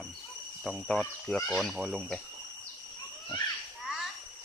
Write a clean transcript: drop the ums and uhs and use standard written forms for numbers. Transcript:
ต้องตอดเกลือก้อนหัวลงไป